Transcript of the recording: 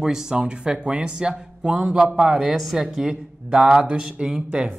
Distribuição de frequência quando aparece aqui dados em intervalos.